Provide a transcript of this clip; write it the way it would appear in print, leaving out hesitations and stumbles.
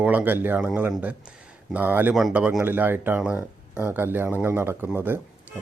കല്യാണങ്ങളുണ്ട്. 4 മണ്ഡപങ്ങളിലായിട്ടാണ് കല്യാണങ്ങൾ നടക്കുന്നത്.